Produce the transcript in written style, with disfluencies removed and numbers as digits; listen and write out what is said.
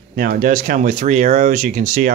Now it does come with 3 arrows. You can see I